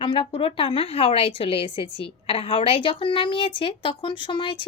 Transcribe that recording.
আমরা পুরো টানা হাওড়ায় চলে এসেছি। আর হাওড়ায় যখন নামিয়েছে তখন সময় ছিল।